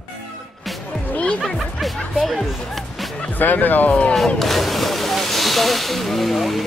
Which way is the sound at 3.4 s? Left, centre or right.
Left.